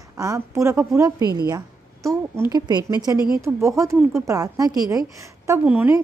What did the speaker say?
पूरा का पूरा पी लिया, तो उनके पेट में चली गई। तो बहुत उनको प्रार्थना की गई, तब उन्होंने।